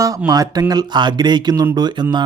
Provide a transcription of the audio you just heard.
മാറ്റങ്ങൾ ആഗ്രഹിക്കുന്നുണ്ട് എന്നാണ്.